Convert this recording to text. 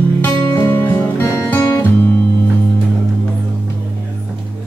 (no speech)